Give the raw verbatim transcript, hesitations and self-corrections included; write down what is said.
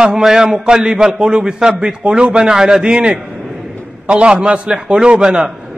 اللهم يا مقلب القلوب ثبت قلوبنا على دينك. اللهم اصلح قلوبنا.